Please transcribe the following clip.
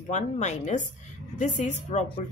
1 minus, this is probability.